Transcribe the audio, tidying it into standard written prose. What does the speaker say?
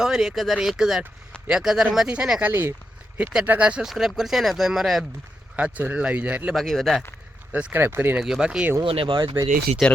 1000 1000 1000માંથી છે ને ખાલી 70% સબસ્ક્રાઈબ કરશે ને તો મારે 700 આવી જાય. એટલે બાકી બધા સબસ્ક્રાઈબ કરી નાખ્યો. બાકી હું અને ભાવેશભાઈ જઈશી.